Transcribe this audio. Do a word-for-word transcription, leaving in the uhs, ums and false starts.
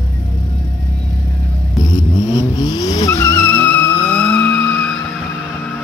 (no speech)